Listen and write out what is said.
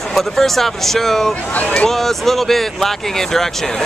But the first half of the show was a little bit lacking in direction.